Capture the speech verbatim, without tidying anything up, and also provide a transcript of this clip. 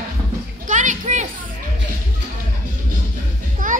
Got it, Chris.